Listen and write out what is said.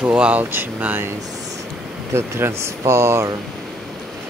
To alchemize, to transform.